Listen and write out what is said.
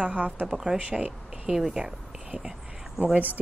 Our half double crochet. Here we go, here. And we're going to